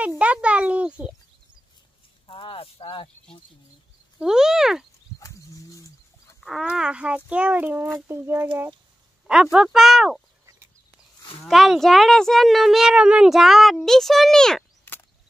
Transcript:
ડબ્બા લી છે. હા, 7 ફૂટની. હે, આ હા, કેવડી મોટી જોજે. આ પપ્પા, કાલ જાડેસર નો મેરો, મન જવા દીશો ને?